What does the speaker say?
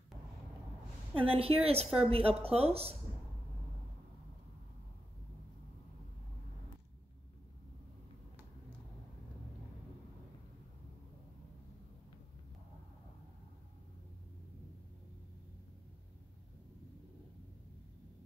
And then here is Furby up close.